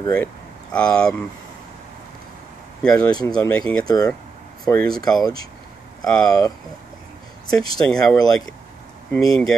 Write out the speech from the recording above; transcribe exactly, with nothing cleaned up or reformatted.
Great. Um, congratulations on making it through four years of college. Uh, it's interesting how we're like, me and Gary.